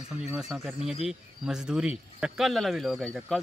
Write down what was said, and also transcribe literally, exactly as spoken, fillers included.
समझी असां करनी है जी मजदूरी। कल वाला व्लॉग है, कल।